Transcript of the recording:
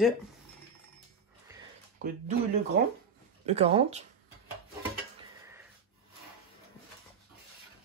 D'où le grand, le 40.